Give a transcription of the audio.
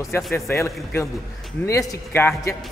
Você acessa ela clicando neste card aqui.